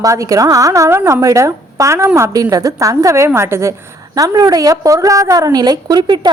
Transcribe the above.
சம்பாதிக்கிறோம், ஆனாலும் நம்மிடம் பணம் அப்படின்றது தங்கவே மாட்டுது. நம்மளுடைய பொருளாதார நிலை குறிப்பிட்ட